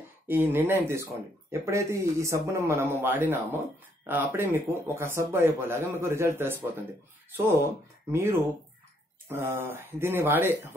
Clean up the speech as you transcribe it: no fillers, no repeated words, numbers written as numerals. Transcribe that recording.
ఈ నిర్ణయం తీసుకోండి. ఎప్పుడైతే ఈ సబ్బును మనము వాడినామో అప్పుడే మీకు ఒక సబ్బు అయిపోలాగా మీకు రిజల్ట్ తెలిసిపోతుంది. సో మీరు దీన్ని వాడే.